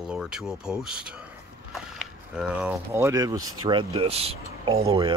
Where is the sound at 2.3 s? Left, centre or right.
Centre.